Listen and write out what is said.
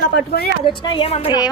పట్టుకొని అది వచ్చినా ఏమన్నా.